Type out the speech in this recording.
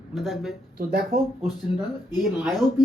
মনে থাকবে তো? দেখো কোশ্চেনটা, এ মায়োপিয়া।